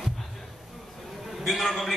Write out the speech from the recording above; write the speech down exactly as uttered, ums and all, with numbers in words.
Begynner dere å bli